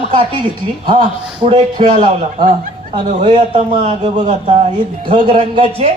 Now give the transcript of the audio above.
काठी घेतली, पुढे एक खिळा लावला आणि होय आता माग बघ आता हे ढग रंगाचे.